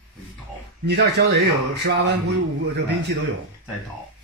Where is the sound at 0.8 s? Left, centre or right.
Right.